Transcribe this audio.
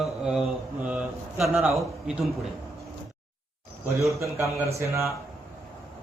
करणार आहोत इथून पुढे. परिवर्तन कामगार सेना.